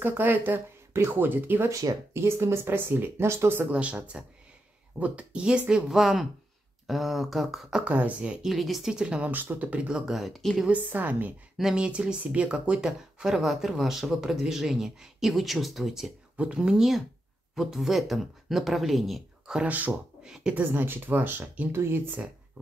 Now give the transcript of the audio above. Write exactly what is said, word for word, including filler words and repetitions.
Какая-то приходит. И вообще, если мы спросили, на что соглашаться, вот если вам э, как оказия, или действительно вам что-то предлагают, или вы сами наметили себе какой-то фарватер вашего продвижения, и вы чувствуете, вот мне вот в этом направлении хорошо, это значит, ваша интуиция,